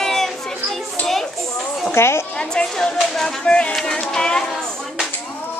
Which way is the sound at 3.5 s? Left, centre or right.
Left.